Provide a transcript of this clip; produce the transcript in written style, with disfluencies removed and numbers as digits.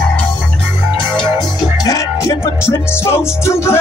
That hypocrite smokes too.